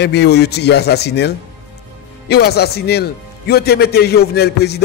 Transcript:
Ebyen yo asasinen l. Yo asasinen l. Yo te mete Jovenel prezidan.